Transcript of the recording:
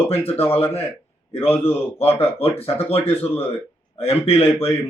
లోపించడం వల్లనే ఈరోజు శతకోటీశ్వరులు ఎంపీలు అయిపోయి.